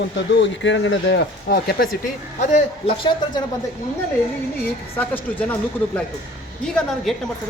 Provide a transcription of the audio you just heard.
ಈ ಕ್ರೀಡಾಂಗಣದ ಕೆಪಾಸಿಟಿ. ಅದೇ ಲಕ್ಷಾಂತರ ಜನ ಬಂದ ಹಿನ್ನೆಲೆಯಲ್ಲಿ ಇಲ್ಲಿ ಸಾಕಷ್ಟು ಜನ ನೂಕು ನುಗ್ಗಲಾಯಿತು. ಈಗ ನಾನು ಗೇಟ್ ನಂಬರ್ 7.